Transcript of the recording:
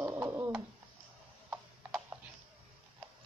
โอ้โอ้